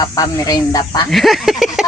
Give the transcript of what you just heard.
Papamerenda pa.